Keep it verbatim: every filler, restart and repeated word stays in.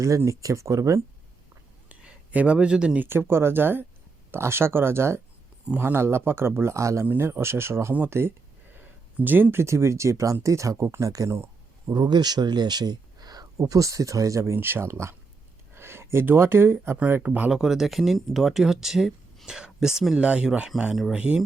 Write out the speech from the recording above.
নিক্ষেপ করবেন। এভাবে যদি নিক্ষেপ করা যায় তো আশা করা যায় মহান আল্লাহ পাক রাব্বুল আলামিনের অশেষ রহমতে জিন পৃথিবীর যে প্রান্তেই থাকুক না কেন রোগীর শরীরে এসে উপস্থিত হয়ে যাবে ইনশাআল্লাহ। এই দোয়াটি আপনারা একটু ভালো করে দেখে নিন। দোয়াটি হচ্ছে বিসমিল্লাহির রহমানির রহিম।